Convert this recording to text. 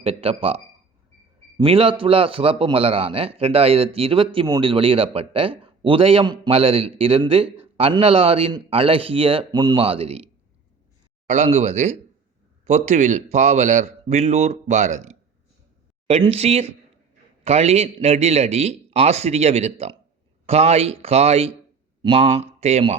பெற்ற பா. மீலாத் விழா சிறப்பு மலரான 2023 வெளியிடப்பட்ட உதயம் மலரில் இருந்து அண்ணலாரின் அழகிய முன்மாதிரி. வழங்குவது பொத்துவில் பாவலர் வில்லூர் பாரதி. எண்சீர் களி நெடிலடி ஆசிரிய விருத்தம். காய் காய் மா தேமா.